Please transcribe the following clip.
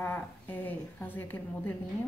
Fazer aquele modelinho.